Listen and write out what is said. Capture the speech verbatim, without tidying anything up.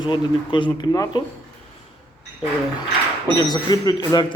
Зводені в кожну кімнату. Е, Потім закріплюють електрик.